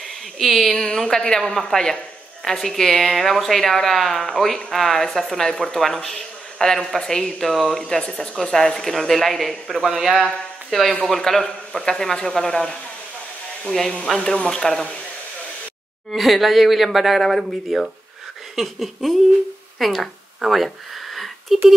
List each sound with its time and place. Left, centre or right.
0.4 s speech: centre
0.9 s speech: centre
7.8 s a man's voice: centre
16.1 s speech: centre
20.3 s a sound: centre